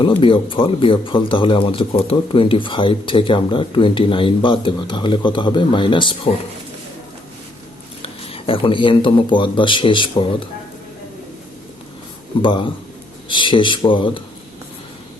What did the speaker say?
হলো বিয়োগফল। বিয়োগফল তাহলে আমাদের কত? 25 থেকে আমরা 29 বাদ দেবো, তাহলে কত হবে? -4। এখন এনতম পদ বা শেষ পদ।